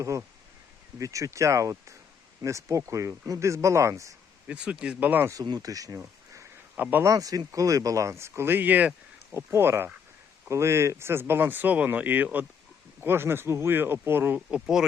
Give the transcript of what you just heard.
Відчуття от неспокою, ну, дисбаланс, відсутність балансу внутрішнього. А баланс він коли баланс? Коли є опора, коли все збалансовано і от кожне слугує опорою.